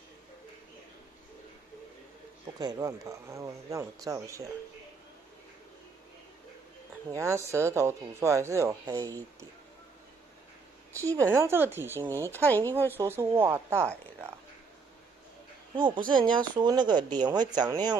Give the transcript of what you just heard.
不可以乱跑，来，我让我照一下。你看它舌头吐出来是有黑一点，基本上这个体型你一看一定会说是袜带啦。如果不是人家说那个脸会长那样。